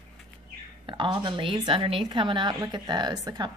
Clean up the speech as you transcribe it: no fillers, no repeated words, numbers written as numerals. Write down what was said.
But all the leaves underneath coming up. Look at those. Look how